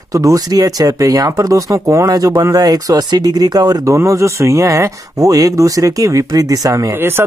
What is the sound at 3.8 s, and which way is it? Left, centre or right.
Speech, right.